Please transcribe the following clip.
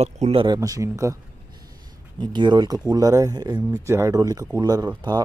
Cooler है machine का, ये गियर ऑयल का कूलर है, नीचे हाइड्रोलिक का कूलर था।